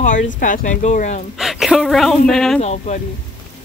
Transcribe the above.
Hardest path, man. Go around. Go around, man. Yourself, buddy.